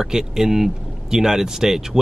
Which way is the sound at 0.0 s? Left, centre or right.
Centre.